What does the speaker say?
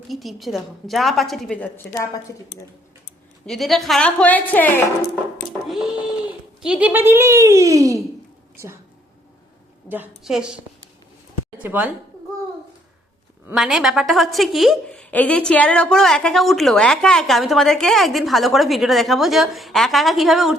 কি টিপছে দেখো, যা পাচ্ছে টিপে যাচ্ছে, যা পাচ্ছে টিপে যাচ্ছে। যদি এটা খারাপ হয়েছে, কি টিপে দিলি? যা যা, শেষ। বল। মানে ব্যাপারটা হচ্ছে কি, এই যে চেয়ারের ওপরেও একা একা উঠলো, একা একা। আমি তোমাদেরকে একদিন ভালো করে ভিডিওটা দেখাবো যে একা একা কিভাবে।